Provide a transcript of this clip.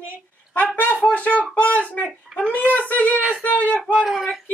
Hát befosok, bazd meg! Hát mi az, hogy én ezt le vagyok varva, meg?